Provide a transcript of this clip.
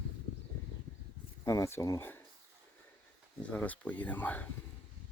А на цьому зараз поїдемо.